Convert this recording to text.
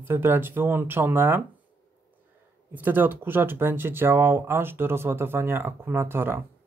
Wybrać wyłączone i wtedy odkurzacz będzie działał aż do rozładowania akumulatora.